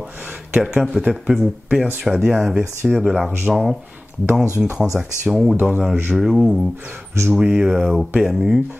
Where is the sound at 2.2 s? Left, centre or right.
Centre.